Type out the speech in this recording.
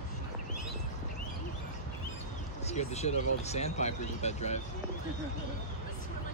Scared the shit out of all the sandpipers with that drive.